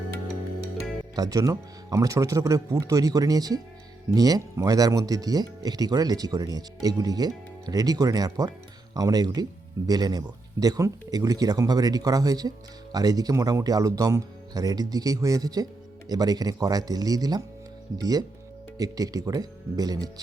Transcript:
তার জন্য আমরা ছোটো ছোটো করে পুর তৈরি করে নিয়েছি, নিয়ে ময়দার মধ্যে দিয়ে একটি করে লেচি করে নিয়েছি। এগুলিকে রেডি করে নেওয়ার পর আমরা এগুলি বেলে নেব। দেখুন এগুলি কীরকমভাবে রেডি করা হয়েছে। আর এদিকে মোটামুটি আলুর দম রেডির দিকেই হয়ে এসেছে। এবার এখানে কড়ায় তেল দিয়ে দিলাম, দিয়ে একটি একটি করে বেলে নিচ্ছি।